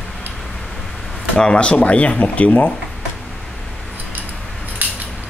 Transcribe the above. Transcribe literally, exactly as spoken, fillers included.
Rồi mã số bảy nha, một triệu mốt.